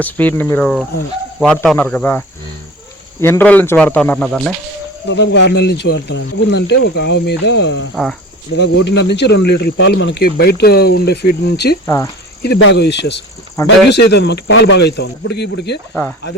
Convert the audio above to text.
స్పీడ్ని మీరు వాడుతూ ఉన్నారు కదా, ఎన్ని రోజుల నుంచి వాడుతూ ఉన్నారు నా దాన్ని? దాదాపు 6 నెలల నుంచి వాడుతున్నాం. ఉందంటే ఒక ఆవు మీద దాదాపు 1.5 నుంచి 2 లీటర్ల పాలు మనకి బయట ఉండే ఫీడ్ నుంచి ఇది బాగా యూస్ చేస్తాం. బాగా యూస్ అవుతుంది మాకు, పాలు బాగా అవుతుంది ఇప్పటికి. అది.